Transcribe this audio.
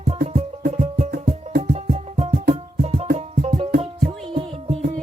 তুমি ছুঁয়ে দিলে।